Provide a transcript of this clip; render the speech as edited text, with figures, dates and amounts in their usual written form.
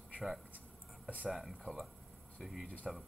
Subtract a certain color. So if you just have a